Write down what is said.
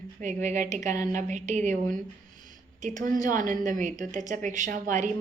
वेगवेगळ्या ठिकाणांना भेटी देऊन तिथून जो आनंद मिळतो त्याच्यापेक्षा वारी.